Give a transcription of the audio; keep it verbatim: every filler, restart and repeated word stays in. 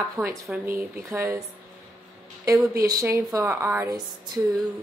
Points from me, because it would be a shame for an artist to